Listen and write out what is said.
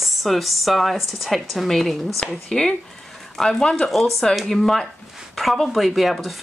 Sort of size to take to meetings with you. I wonder also, you might probably be able to